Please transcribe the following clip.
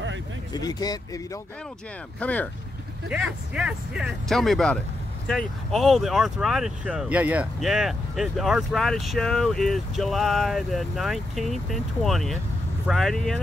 All right, thanks. If you can't, if you don't, Panel Jam, come here. Yes, yes, yes. Tell me about it. Tell you, oh, the arthritis show. Yeah, yeah. Yeah, the arthritis show is July the 19th and 20th, Friday and